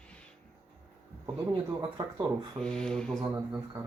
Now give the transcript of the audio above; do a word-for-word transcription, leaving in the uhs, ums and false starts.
Podobnie do atraktorów do zanęt wędkarskich.